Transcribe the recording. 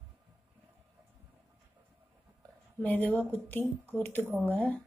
மெதுவாக குத்தி கோர்த்துக்கோங்க.